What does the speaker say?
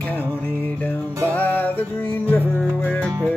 County, down by the Green River where